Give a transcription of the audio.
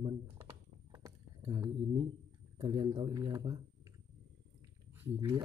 Kali ini kalian tahu ini apa? Ini